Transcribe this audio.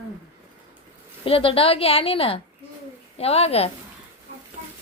ಇಲ್ಲ, ದೊಡ್ಡವಾಗಿ ಯಾ ನೀನು ಯಾವಾಗ?